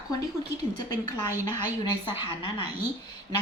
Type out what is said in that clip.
คนที่คุณคิดถึงจะเป็นใครนะคะ อยู่ในสถานะไหนนะ